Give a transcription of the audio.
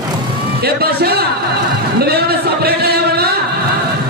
ఏ భాష, నువ్వేమైనా సపరేట్ అయ్యావా?